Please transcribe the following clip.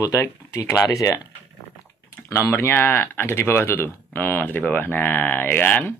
Boutique di Klaris ya. Nomornya ada di bawah tuh. Oh, ada di bawah. Nah, ya kan?